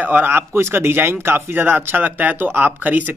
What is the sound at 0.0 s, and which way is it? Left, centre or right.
Speech, right.